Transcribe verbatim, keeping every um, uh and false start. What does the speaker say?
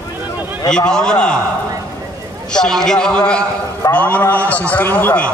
ये बावनवां सालगिरह होगा, बावनवां संस्करण होगा।